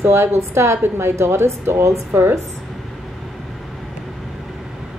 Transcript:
So I will start with my daughter's dolls first.